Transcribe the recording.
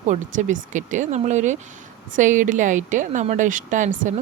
പൊടിച്ച ബിസ്ക്കറ്റ് നമ്മളൊരു സൈഡിലായിട്ട് നമ്മുടെ ഇഷ്ടാനുസരണം.